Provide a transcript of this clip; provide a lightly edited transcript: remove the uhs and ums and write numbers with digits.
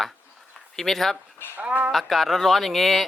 พี่มิตรครับ อากาศร้อนๆอย่างนี้